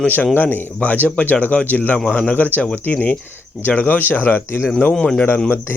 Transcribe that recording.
अनुषंगाने भाजप जळगाव जिल्हा महानगरच्या वतीने जळगाव शहरातील 9 मंडळांमध्ये.